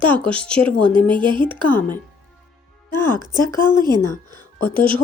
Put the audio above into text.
Також з червоними ягідками. Так, це калина. Отож.